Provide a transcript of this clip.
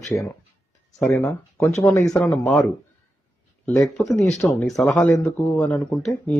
చేయను, సరేనా? కొంచెమన్నా ఈసారన్నా మారు, లేకపోతే నీ ఇష్టం. నీ సలహాలు ఎందుకు అని అనుకుంటే నీ.